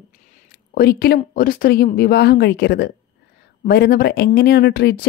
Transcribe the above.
ഒരിക്കലും ഒരു സ്ത്രീയും വിവാഹം കഴിക്കരുത്. വരുന്നവർ എങ്ങനെയാണ് ട്രീറ്റ്